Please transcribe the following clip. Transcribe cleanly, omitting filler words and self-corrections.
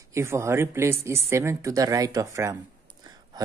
If Hari place is 7 to the right of Ram.